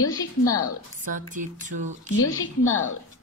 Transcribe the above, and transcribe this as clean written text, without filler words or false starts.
Music mode. 32K. Music mode.